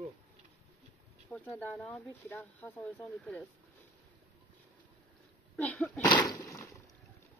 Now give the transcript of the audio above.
پشت دانا بید که خاصا ویسان ترس.